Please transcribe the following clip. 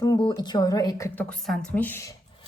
Bu 2 euro 49 centmiş.